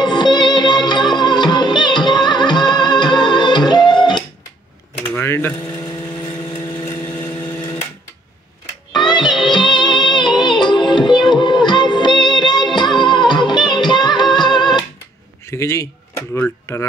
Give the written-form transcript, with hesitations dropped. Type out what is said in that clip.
Rewind. ठीक है जी, बिल्कुल।